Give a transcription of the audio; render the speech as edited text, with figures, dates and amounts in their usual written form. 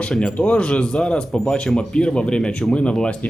Тож зараз побачимо пир во время чумы на власні.